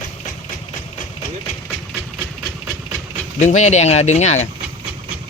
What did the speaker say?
ดึงพญาแดงละดึงยากอะ